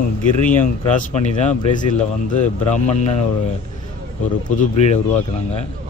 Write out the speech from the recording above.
கிர்ரியும் cross பண்ணி தான் பிரேசிலில் வந்து பிராமன்னு ஒரு புது ப்ரீடை உருவாக்குனாங்க.